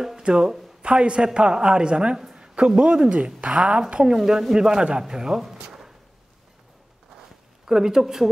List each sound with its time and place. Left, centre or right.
0.2 s a woman's voice: centre
7.6 s speech: centre